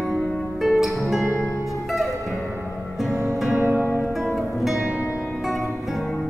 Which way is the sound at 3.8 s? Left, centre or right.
Left.